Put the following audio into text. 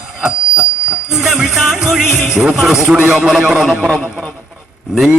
Super studio Malappuram.